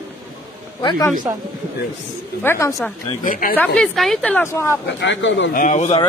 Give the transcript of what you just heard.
Welcome, sir. Yes. Welcome, sir. Thank you. Sir, please, can you tell us what happened? I was arrested.